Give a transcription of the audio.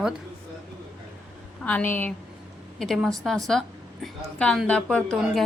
आहोत. आणि इथे मस्त असं कांदा परतून घ्या.